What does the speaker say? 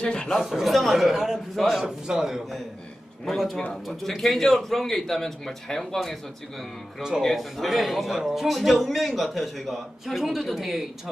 제일 잘 나왔어요. 불쌍하죠. 좋아요. 진짜 불쌍하네요. 네. 정말 이쁘게 나온 것 같아요. 제 개인적으로 부러운 게 있다면 정말 자연광에서 찍은 그런 그쵸. 게 전 제일 좋은 것 같아요. 진짜 운명인 것 같아요, 저희가. 형들도 되게.